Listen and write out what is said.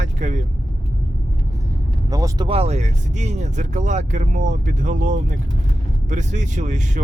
Батькові. Налаштували сидіння, дзеркала, кермо, підголовник, пересвідчили, що